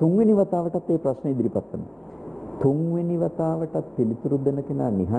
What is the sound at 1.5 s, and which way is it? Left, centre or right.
A man's voice, centre.